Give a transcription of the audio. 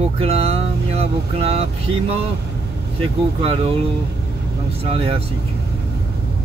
Okna, měla okna, přímo se koukla dolů, tam stáli hasiči.